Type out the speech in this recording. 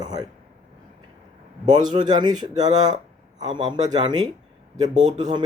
হয়। বজ্রযানী যারা আমরা জানি যে বৌদ্ধ ধর্মে।